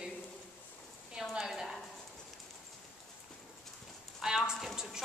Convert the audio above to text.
He'll know that. I ask him to